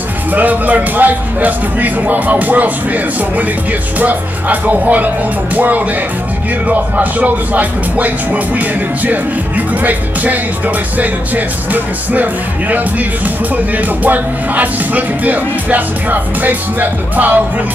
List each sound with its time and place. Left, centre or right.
0.3 s music: right
4.0 s music: right
6.7 s music: right
11.0 s music: right
14.0 s music: right